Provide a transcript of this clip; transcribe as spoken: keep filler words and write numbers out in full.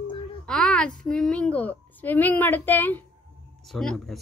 ಹಾ, swimming swimming ಮಾಡುತ್ತೆ. Sound.